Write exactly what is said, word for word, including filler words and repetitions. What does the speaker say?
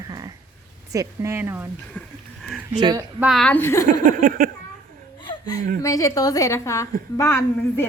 ค่ะ เสร็จแน่นอน เลอะบ้าน ไม่ใช่โต๊ะเสร็จนะคะ บ้านมันเสร็จ